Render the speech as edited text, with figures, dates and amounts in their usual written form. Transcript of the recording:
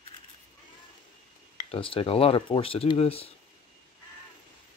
It does take a lot of force to do this.